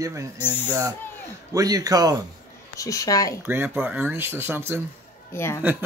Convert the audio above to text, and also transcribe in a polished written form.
And what do you call him? Shushay. Grandpa Ernest or something? Yeah.